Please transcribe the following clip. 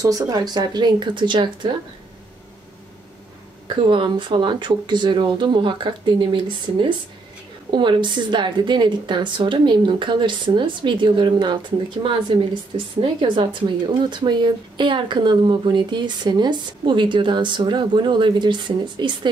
Olsa daha güzel bir renk katacaktı. Kıvamı falan çok güzel oldu. Muhakkak denemelisiniz. Umarım sizler de denedikten sonra memnun kalırsınız. Videolarımın altındaki malzeme listesine göz atmayı unutmayın. Eğer kanalıma abone değilseniz bu videodan sonra abone olabilirsiniz.